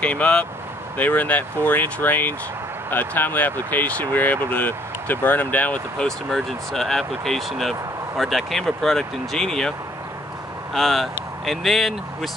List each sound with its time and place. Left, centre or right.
0.0 s speech: centre
6.0 s speech: centre